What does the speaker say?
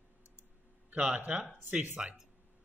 کەواتە save site.